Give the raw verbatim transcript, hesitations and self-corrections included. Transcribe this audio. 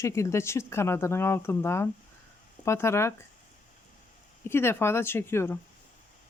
Şekilde çift kanadının altından batarak iki defa da çekiyorum.